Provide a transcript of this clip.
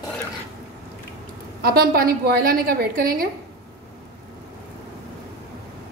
अब हम पानी बॉयल आने का वेट करेंगे।